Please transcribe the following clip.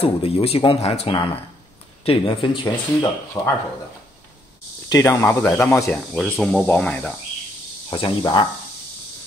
5的游戏光盘从哪儿买？这里面分全新的和二手的。这张《马布仔大冒险》我是从某宝买的，好像120。